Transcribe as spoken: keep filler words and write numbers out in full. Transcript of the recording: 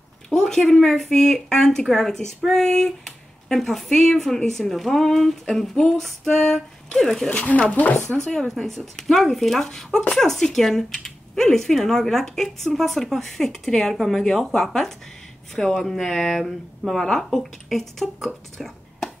Och Kevin Murphy Anti-Gravity Spray. En parfym från Yves Saint Laurent. En borste. Gud vad kul. Den här borsten såg jävligt nice ut. Nagelfilar. Och två stycken väldigt fina nagellack. Ett som passade perfekt till det jag hade på mig igår, skärpet. Från eh, Mavala. Och ett topcoat tror jag.